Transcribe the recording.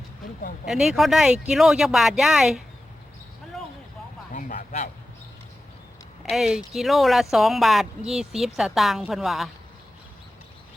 อันนี้เขาได้กิโลจักบาทยาย 2 บาทเจ้า ไอ้กิโลละ2 บาท 20 สตางค์เพิ่นว่า